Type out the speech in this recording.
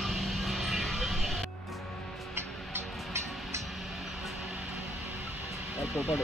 पोपट.